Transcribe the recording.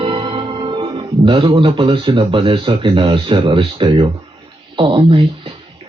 Naroon na pala sina Vanessa kina Sir Aristeo. Oo, Mike.